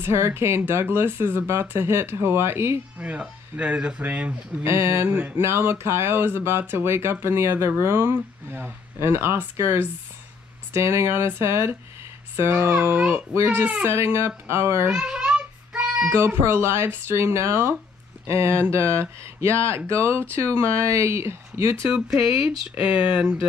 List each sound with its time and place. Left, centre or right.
0.0 s speech: right
3.0 s speech: centre
4.6 s speech: right
12.7 s speech: centre
13.1 s speech: right
14.9 s child singing: centre
16.2 s speech: right
22.8 s speech: centre